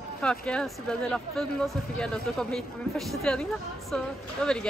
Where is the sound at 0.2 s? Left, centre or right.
Centre.